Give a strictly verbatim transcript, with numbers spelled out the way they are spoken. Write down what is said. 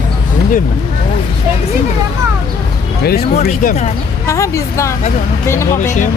Sizin değil mi? Melis, bu bizden mi? Aha, bizden. Benim o benim.